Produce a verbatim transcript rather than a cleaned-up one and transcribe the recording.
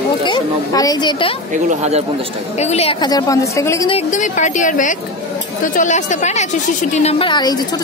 ওকে, আর এই যে এটা, এগুলো হাজার পঞ্চাশ টাকা। এগুলি এক হাজার পঞ্চাশ টাকা। এগুলো কিন্তু একদমই party wear bag. তো চলে আসতে পারেন একশো ছেষট্টি নাম্বার। আর এই যে ছোট।